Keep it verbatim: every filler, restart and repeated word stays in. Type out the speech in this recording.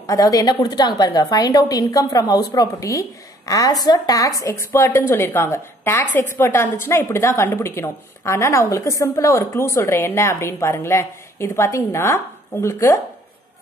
அதாவது என்ன கொடுத்துட்டாங்க பாருங்க, find out income from house property as a tax எக்ஸ்பர்ட்னு சொல்லியிருக்காங்க. டாக்ஸ் எக்ஸ்பர்ட்டா இருந்துச்சுன்னா இப்படிதான் கண்டுபிடிக்கணும். ஆனா நான் உங்களுக்கு சிம்பிளா ஒரு க்ளூ சொல்றேன், என்ன அப்படின்னு பாருங்களேன். இது பாத்தீங்கன்னா உங்களுக்கு.